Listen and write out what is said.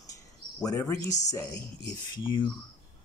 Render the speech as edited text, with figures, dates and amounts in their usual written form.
Whatever you say, if you